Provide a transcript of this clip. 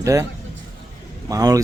అంటే మామూలుగా.